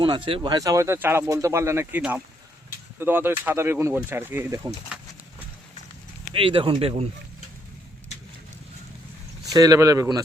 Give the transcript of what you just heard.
আছে। ভাই সাহেব হয়তো চারা বলতে পারলে না কি নাম, শুধুমাত্র ওই সাদা বেগুন বলছে আর কি। এই দেখুন, এই দেখুন বেগুন, সেই লেভেলের বেগুন আছে।